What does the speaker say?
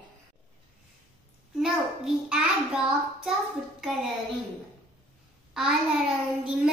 Now we add drops of food coloring all around the